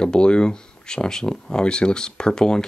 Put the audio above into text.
A blue, which obviously looks purple on